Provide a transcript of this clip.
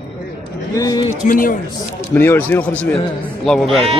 8 ونص. 28 و500. اللهم بارك.